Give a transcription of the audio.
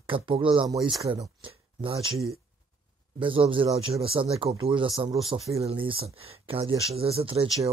Kad pogledamo iskreno, znači, bez obzira hoće me sad neko optužiti da sam rusofil ili nisam, kad je 63.